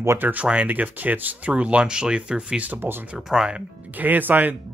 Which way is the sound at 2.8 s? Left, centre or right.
Right.